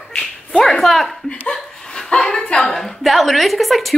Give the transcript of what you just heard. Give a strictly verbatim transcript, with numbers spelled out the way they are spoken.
Four o'clock. I would tell them. That literally took us like two